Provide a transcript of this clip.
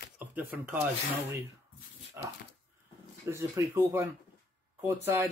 of different cards. You know, this is a pretty cool one. Courtside.